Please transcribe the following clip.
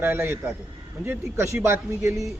करायला येतात. म्हणजे ती कशी बातमी केली.